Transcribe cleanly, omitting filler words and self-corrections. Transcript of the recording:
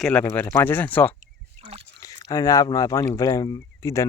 કેટલા પેપર? 5 હશે, 100. અને આપણું આ પાણી ભરે પીધા.